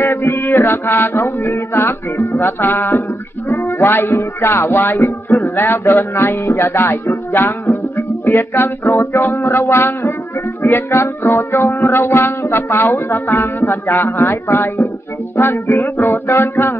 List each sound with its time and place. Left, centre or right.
0.0 s music: left